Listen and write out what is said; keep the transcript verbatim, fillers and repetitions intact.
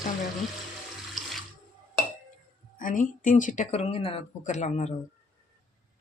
आणि तीन शिट्ट्या करून घेणार आहोत, कुकर लावणार आहोत.